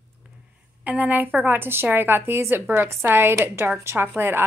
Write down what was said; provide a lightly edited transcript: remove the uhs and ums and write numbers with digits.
And then I forgot to share, I got these Brookside dark chocolate.